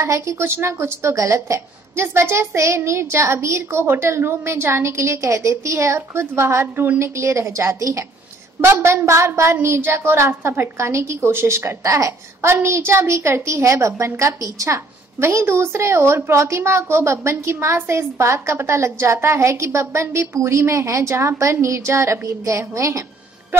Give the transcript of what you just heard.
है कि कुछ ना कुछ तो गलत है, जिस वजह से नीरजा अबीर को होटल रूम में जाने के लिए कह देती है और खुद बाहर ढूंढने के लिए रह जाती है। बब्बन बार बार नीरजा को रास्ता भटकाने की कोशिश करता है और नीरजा भी करती है बब्बन का पीछा। वहीं दूसरे ओर प्रतिमा को बब्बन की मां से इस बात का पता लग जाता है कि बब्बन भी पुरी में है, जहां पर नीरजा और अबीर गए हुए हैं।